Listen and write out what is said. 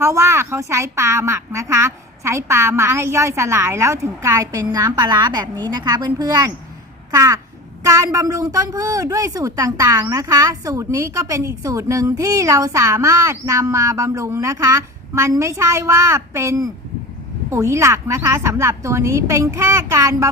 ราะว่าเขาใช้ปลาหมักนะคะ ใช้ปลาหมักให้ย่อยสลายแล้วถึงกลายเป็นน้ำปลาร้าแบบนี้นะคะเพื่อนๆ ค่ะ การบำรุงต้นพืชด้วยสูตรต่างๆนะคะ สูตรนี้ก็เป็นอีกสูตรหนึ่งที่เราสามารถนำมาบำรุงนะคะ มันไม่ใช่ว่าเป็น ปุ๋ยหลักนะคะสำหรับตัวนี้เป็นแค่การบำ